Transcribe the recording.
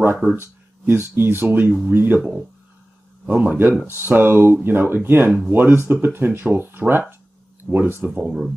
Records is easily readable. Oh my goodness. So, you know, again, what is the potential threat? What is the vulnerability?